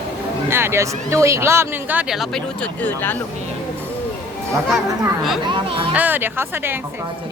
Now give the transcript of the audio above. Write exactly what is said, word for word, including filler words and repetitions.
อ่าเดี๋ยวดูอีกรอบนึงก็เดี๋ยวเราไปดูจุดอื่นแล้วลูก แล้วก็อาหารนะครับ เออ เดี๋ยวเขาแสดงเสร็จ